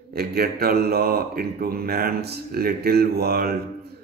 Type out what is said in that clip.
A greater law into man's little world.